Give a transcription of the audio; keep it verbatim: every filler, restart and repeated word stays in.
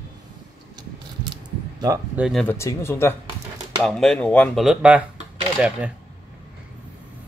Đó, đây nhân vật chính của chúng ta. Bảng main của OnePlus ba rất là đẹp nha.